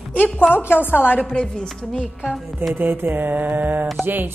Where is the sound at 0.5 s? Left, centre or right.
Left.